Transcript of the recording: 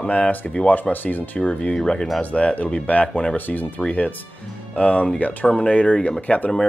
Mask. If you watch my season 2 review, you recognize that. It'll be back whenever season 3 hits. You got Terminator, you got my Captain America.